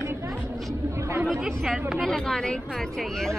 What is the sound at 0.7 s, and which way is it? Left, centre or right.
Chatter, right.